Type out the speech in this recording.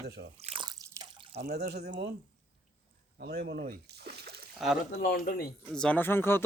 দেশ আমরা দেশে যেমন আমরা এমন হই। আর তো লন্ডনই। জনসংখ্যাও।